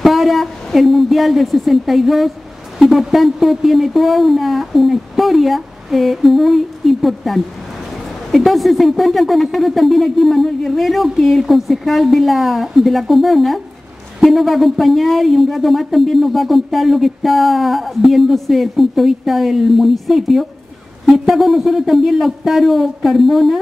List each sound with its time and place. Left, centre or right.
0.0 s speech: centre